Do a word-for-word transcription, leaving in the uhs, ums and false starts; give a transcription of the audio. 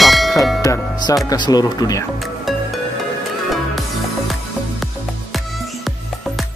Subscribe, dan share ke seluruh dunia.